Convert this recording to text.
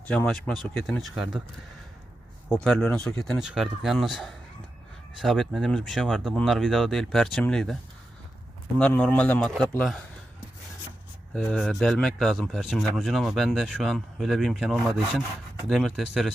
Cam açma soketini çıkardık. Hoparlörün soketini çıkardık. Yalnız hesap etmediğimiz bir şey vardı. Bunlar vidalı değil, perçinliydi. Bunlar normalde matkapla delmek lazım perçinlerin ucunu ama ben de şu an öyle bir imkan olmadığı için bu demir testeresi.